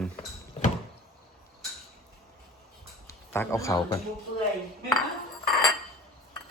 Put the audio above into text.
ตักเอาข้าวก่อน บ่เปื่อย.